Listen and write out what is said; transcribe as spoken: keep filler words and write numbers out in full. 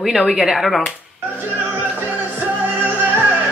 We know, we get it. I don't know.